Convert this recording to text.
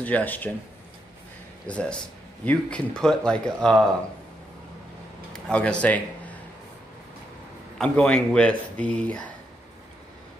Suggestion is this. You can put like, I was gonna say, I'm going with the